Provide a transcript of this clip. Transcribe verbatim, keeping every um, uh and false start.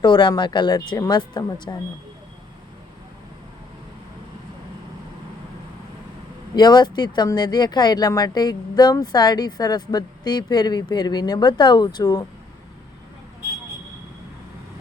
કટોરામાં colour છે, મસ્ત મજાનો. વ્યવસ્થિત તમને દેખાય એટલા માટે એકદમ સાડી સરસ બધી ફેરવી ફેરવીને બતાવું છું.